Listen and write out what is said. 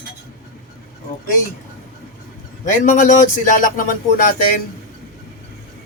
Okay. Ngayon mga lods, ilalak naman po natin.